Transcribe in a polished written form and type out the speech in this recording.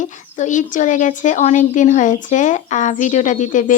তো ঈদ চলে গেছে, অনেক দিন হয়েছে, ভিডিওটা দিতে।